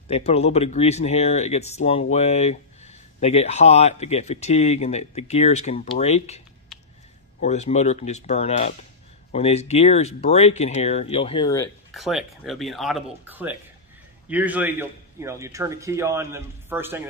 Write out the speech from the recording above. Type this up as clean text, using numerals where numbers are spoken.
They put a little bit of grease in here, it gets slung away. They get hot, they get fatigued, and the gears can break, or this motor can just burn up. When these gears break in here, you'll hear it click. There'll be an audible click. Usually you turn the key on, and the first thing